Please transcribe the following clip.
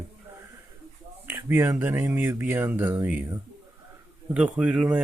Bir yandan emiyor, bir yandan uyuyor. Bu da kuyruğuna.